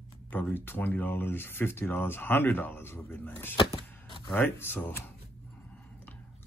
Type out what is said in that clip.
Probably $20, $50, $100 would be nice. Right? So.